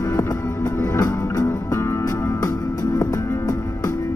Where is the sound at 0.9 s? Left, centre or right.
Left.